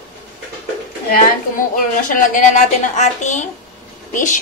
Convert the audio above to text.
Ayan, kumukulo na siya. Lagyan na natin ang ating fish.